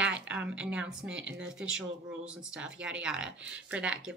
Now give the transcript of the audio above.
That announcement and the official rules and stuff, yada yada, for that giveaway.